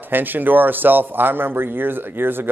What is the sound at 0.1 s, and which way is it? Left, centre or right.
A man's voice, right.